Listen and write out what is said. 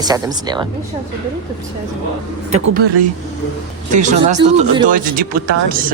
Сядем слева. Ну, сейчас уберу, тут сядем. Так убери. Ти ж у нас тут дочь депутатши.